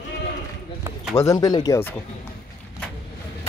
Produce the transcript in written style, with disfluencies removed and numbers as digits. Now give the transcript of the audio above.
वजन पे लेके आ उसको।